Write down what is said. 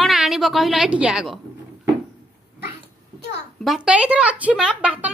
କଣ ଆଣିବ କହିଲ ଏଠିକି ଆଗ? ଭାତ ଏଇଥିରେ ଅଛି ମା, ଭାତ।